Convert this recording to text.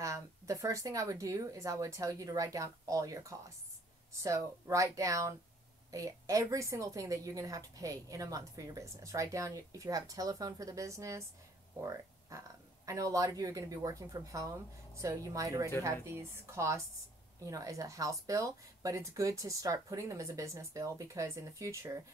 The first thing I would do is I would tell you to write down all your costs. So write down every single thing that you're going to have to pay in a month for your business. Write down if you have a telephone for the business, or I know a lot of you are going to be working from home, so you might already have these costs, you know, as a house bill, but it's good to start putting them as a business bill because in the future,